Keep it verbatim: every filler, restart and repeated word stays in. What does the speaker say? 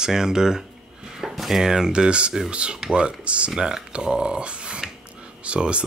Sander, and this is what snapped off. So it's